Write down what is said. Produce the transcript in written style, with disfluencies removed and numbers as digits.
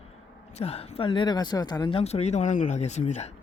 자, 빨리 내려가서 다른 장소로 이동하는 걸로 하겠습니다.